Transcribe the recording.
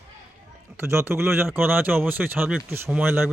তো যতগুলো যা করা আছে অবশ্যই ছাড়বে, একটু সময় লাগবে।